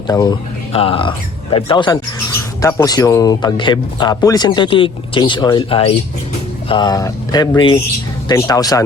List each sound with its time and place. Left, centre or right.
0.1 s speech: centre